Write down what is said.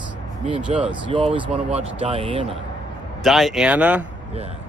Me and Joe's. You always want to watch Diana. Diana? Yeah.